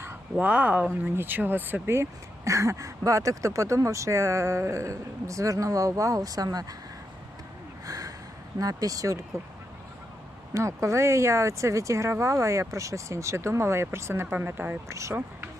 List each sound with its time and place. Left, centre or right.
0.3 s speech: centre; by 6.7 s right
7.9 s a sound: right
8.5 s speech: right
10.5 s speech: right